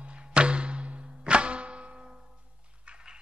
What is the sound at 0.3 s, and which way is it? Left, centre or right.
Music, right.